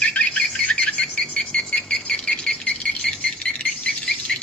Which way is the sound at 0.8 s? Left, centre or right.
Left.